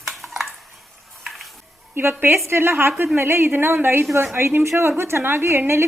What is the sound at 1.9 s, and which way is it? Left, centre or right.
A woman's voice, right.